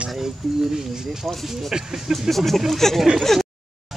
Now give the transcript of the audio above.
ឯងទឿនេះវាខុស។